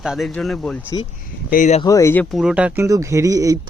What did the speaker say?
তাদের জন্য বলছি, এই দেখো, এই যে পুরোটা কিন্তু ঘেরি, এই।